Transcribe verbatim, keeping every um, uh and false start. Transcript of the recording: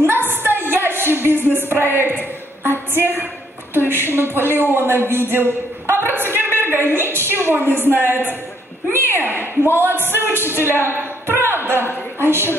Настоящий бизнес-проект от тех, кто еще Наполеона видел, а про Цукерберга ничего не знает. Не, молодцы учителя, правда. А еще